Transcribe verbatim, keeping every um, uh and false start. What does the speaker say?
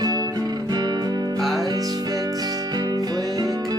Eyes fixed, flick.